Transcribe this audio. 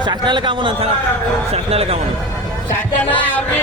शासनाला का म्हणून सांगा, शासनाला का म्हणून? शासनाला.